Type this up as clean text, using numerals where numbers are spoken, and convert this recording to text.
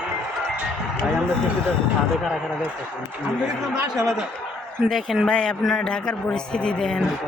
ভাই, আমরা দেখতে ছাদে কারা কারা দেখতেছি। দেখেন ভাই, আপনারা ঢাকার পরিস্থিতি দেখেন।